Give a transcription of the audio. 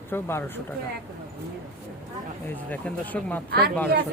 মাত্র 1200 টাকা। এই যে দেখেন দর্শক, মাত্র 1200।